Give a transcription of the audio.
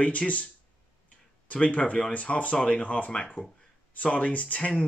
Beaches. To be perfectly honest, half sardine and half a mackerel. Sardines 10